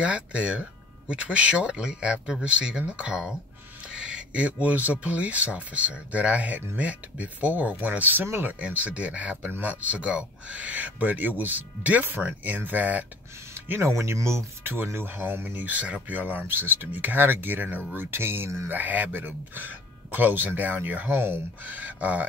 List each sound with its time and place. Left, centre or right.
0.0 s speech: centre; by 8.5 s right
8.5 s speech: centre
13.7 s speech: right
14.7 s speech: right